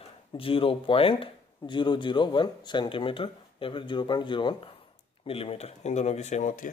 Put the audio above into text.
0.001 centimetre या फिर 0.01 millimetre, इन दोनों की सेम होती है।